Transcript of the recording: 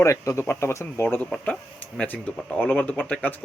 একটা দোপাট্টা পাচ্ছেন, বড় dupatta, matching dupatta, all over dupatta কাজ।